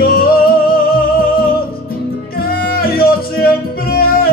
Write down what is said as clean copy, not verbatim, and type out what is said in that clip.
Que yo siempre.